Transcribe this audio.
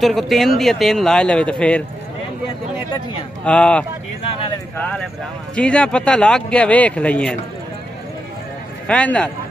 तेरे को तीन दी तीन ला लवे तो फिर। तीन दियां तिन्ने इकट्ठियां। हाँ। चीज़ां नाले विखा ले भरावां। चीज़ां पता लग गया, वेख लईयां। फाइनल।